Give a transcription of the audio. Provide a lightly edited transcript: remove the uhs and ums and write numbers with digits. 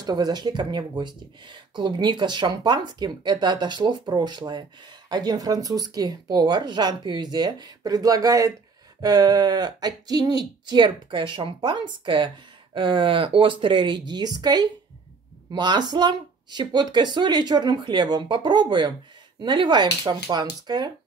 Что вы зашли ко мне в гости. Клубника с шампанским – это отошло в прошлое. Один французский повар Жан Пюизе предлагает оттенить терпкое шампанское острой редиской, маслом, щепоткой соли и черным хлебом. Попробуем. Наливаем шампанское.